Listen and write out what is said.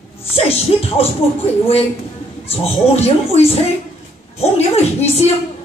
这是你头一步计划，带凤玲为妻，凤玲的牺牲。